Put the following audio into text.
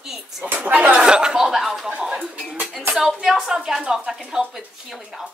Eat and absorb all the alcohol. And so they also have Gandalf that can help with healing the alcohol.